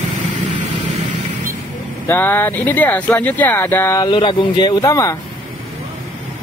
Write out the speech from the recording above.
Dan ini dia selanjutnya ada Luragung J Utama.